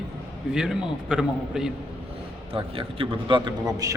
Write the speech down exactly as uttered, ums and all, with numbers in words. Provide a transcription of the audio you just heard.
Віримо в перемогу України. Так, я хотів би додати, було б.